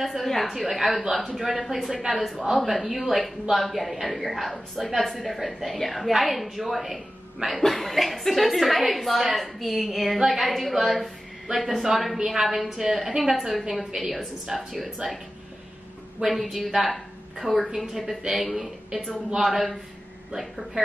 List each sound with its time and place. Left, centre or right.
0.0 s a woman's voice: centre
16.3 s speech: centre
17.4 s a woman's voice: centre